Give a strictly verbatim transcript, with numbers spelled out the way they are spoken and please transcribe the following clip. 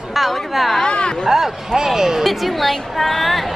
Wow, look at that. Okay. Did you like that?